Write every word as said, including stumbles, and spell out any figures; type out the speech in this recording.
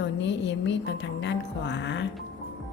นี้เอียงมีดมาทางด้านขวา